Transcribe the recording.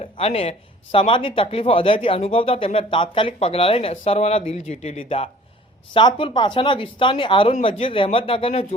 અને સમાજની તકલીફો હૃદયથી અનુભવતા તેમણે તાત્કાલિક પગલાં લઈને સર્વના દિલ જીતી લીધા. સાતપુલ પાછળના વિસ્તારની હારૂન મસ્જિદ રહેમતનગરને.